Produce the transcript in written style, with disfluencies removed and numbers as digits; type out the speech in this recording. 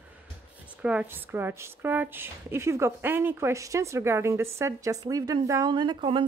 Scratch, scratch, scratch. If you've got any questions regarding the set, just leave them down in the comments.